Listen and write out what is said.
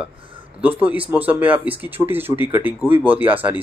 तो दोस्तों, इस मौसम में आप इसकी छोटी से छोटी कटिंग को भी बहुत ही आसानी